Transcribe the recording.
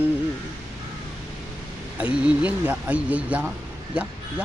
ஐயையா ஐயையா யா.